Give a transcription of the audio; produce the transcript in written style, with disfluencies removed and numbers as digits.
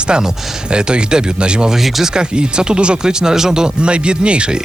Kazachstanu. To ich debiut na zimowych igrzyskach i co tu dużo kryć, należą do najbiedniejszej.